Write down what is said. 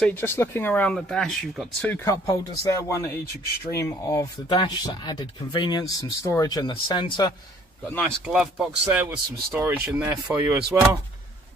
Just looking around the dash, you've got two cup holders there, one at each extreme of the dash, so added convenience, some storage in the centre. Got a nice glove box there with some storage in there for you as well.